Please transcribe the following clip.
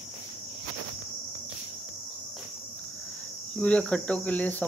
Urea खट्टों के लिए।